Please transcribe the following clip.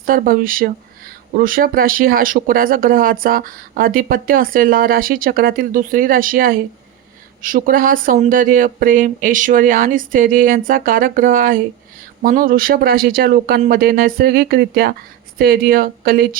तर भविष्य. वृषभ राशी हा शुक्राचा ग्रहाचा आधिपत्य असलेला राशीचक्रातील दुसरी राशी आहे. शुक्र हा सौंदर्य, प्रेम, ऐश्वर्य आणि स्थैर्य यांचा कारक ग्रह आहे. म्हणून वृषभ राशीच्या लोकांमध्ये नैसर्गिकरित्या स्थैर्य, कलेची.